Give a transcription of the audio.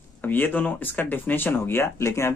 अब ये दोनों इसका डेफिनेशन हो गया, लेकिन अब।